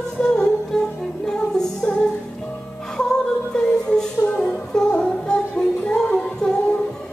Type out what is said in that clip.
Said that we never said. All the things we should have done that we never done.